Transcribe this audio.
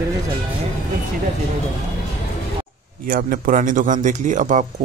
चलना है, एकदम सीधा सीधा चलना। ये आपने पुरानी दुकान देख ली। अब आपको।